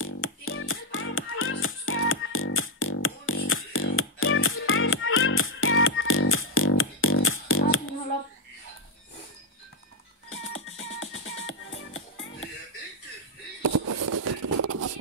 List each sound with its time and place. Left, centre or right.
0.0 s music: left
10.3 s music: left
13.6 s a sound: right